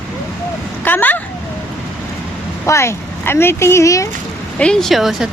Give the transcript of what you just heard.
Kama? Why? I'm meeting you here. Ayun siya, oh, sa